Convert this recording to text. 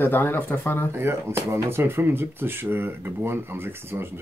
Der Daniel auf der Pfanne. Ja, und zwar 1975 geboren, am 26.